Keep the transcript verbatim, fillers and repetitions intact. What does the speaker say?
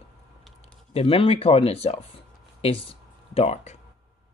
The memory card in itself is dark.